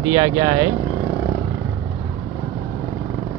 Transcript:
दिया गया है।